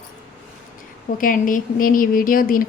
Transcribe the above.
Okay అండి, నేను ఈ వీడియో దీని.